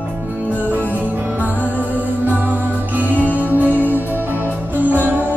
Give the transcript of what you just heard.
Though he might not give me the